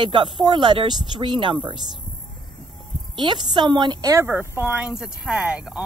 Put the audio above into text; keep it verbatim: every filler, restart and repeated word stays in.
They've got four letters, three numbers. If someone ever finds a tag on